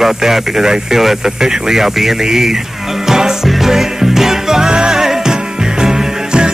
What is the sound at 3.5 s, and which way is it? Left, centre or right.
Music, centre.